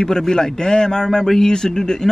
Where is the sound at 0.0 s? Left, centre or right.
Centre.